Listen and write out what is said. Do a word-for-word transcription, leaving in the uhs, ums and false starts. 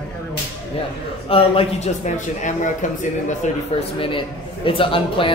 Everyone. Yeah. Uh, like you just mentioned, Emrah comes in in the thirty-first minute. It's an unplanned.